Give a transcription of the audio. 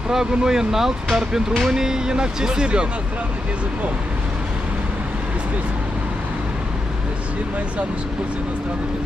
Pragul nu e înalt, dar pentru unii e inaccesibil. Курсы иностранных языков. Естественно. Deci ce mai înseamnă și курсы иностранных.